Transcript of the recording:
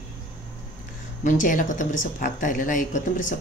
ಮುಂಚೆ ಎಲ್ಲ ಕೊತ್ತಂಬರಿ ಸೊಪ್ಪು ಹಾಕ್ತಾ ಇರಲಿಲ್ಲ. ಈ ಕೊತ್ತಂಬರಿ ಸೊಪ್ಪು.